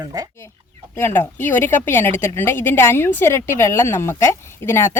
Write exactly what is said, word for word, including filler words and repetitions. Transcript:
ഉണ്ട്. ഇത് കണ്ടോ, ഈ ഒരു കപ്പ് ഞാൻ എടുത്തിട്ടുണ്ട്. ഇതിന്റെ അഞ്ചിരട്ടി വെള്ളം നമുക്ക് ഇതിനകത്ത്.